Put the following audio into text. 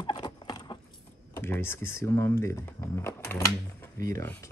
Já esqueci o nome dele. Vamos virar aqui.